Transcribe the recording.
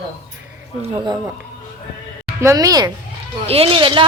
ಹೋಗವ. Mummy, ಏನಿವೆಲ್ಲ?